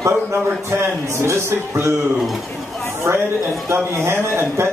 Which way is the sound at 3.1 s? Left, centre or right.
Right.